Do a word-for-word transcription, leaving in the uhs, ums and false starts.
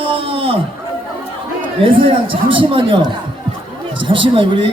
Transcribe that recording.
예서양 잠시만요. 잠시만 우리.